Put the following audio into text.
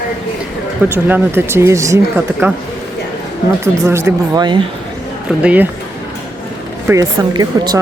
Хочу глянути, чи є жінка така. Вона тут завжди буває. Продає писанки, хоча.